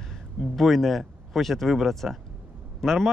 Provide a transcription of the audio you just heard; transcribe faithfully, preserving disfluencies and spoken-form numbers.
Буйная, хочет выбраться. Нормально.